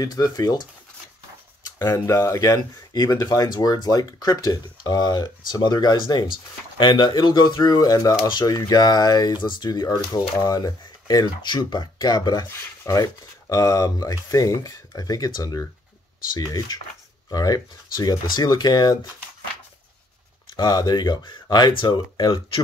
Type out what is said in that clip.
To the field. And again, even defines words like cryptid, some other guys' names. And it'll go through, and I'll show you guys. Let's do the article on El Chupacabra. All right. I think it's under CH. All right. So you got the coelacanth. Ah, there you go. All right. So El